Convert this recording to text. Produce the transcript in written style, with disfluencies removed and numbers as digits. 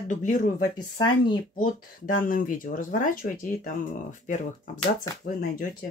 Дублирую в описании под данным видео. Разворачивайте, и там в первых абзацах вы найдете.